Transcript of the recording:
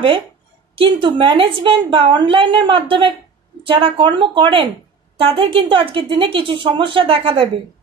কিন্তু ম্যানেজমেন্ট বা অনলাইনের মাধ্যমে যারা কর্ম করেন তাদের কিন্তু আজকের দিনে কিছু সমস্যা দেখা দেবে।